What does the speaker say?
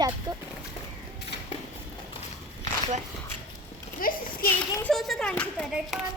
Skating shoes കാണിച്ചു തരാം. ഇപ്പൊ.